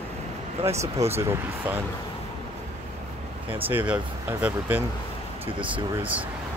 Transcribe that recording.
But I suppose it'll be fun. Can't say I've ever been to the sewers.